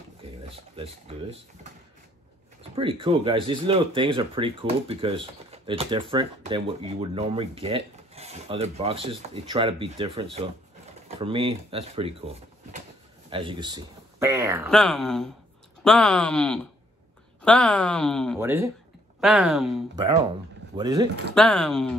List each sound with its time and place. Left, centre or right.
0.2 s a sound: centre
1.0 s speech: centre
2.7 s speech: centre
13.3 s a woman's voice: centre
21.4 s a woman's voice: centre